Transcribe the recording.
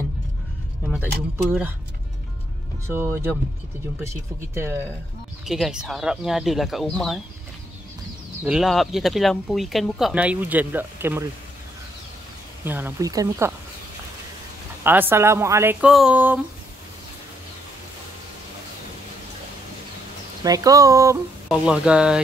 Memang tak jumpa dah. So jom kita jumpa sifu kita. Okay guys, harapnya ada lah kat rumah eh. Gelap je tapi lampu ikan buka. Air hujan pula kamera. Ya, lampu ikan buka. Assalamualaikum. Assalamualaikum. Allah guys.